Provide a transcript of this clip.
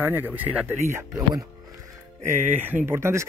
Araña, que veis ahí la telilla, pero bueno. Lo importante es